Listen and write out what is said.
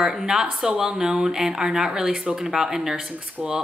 Are not so well known and are not really spoken about in nursing school.